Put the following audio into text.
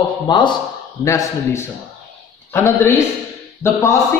Of mass nationalism. Another is the passing.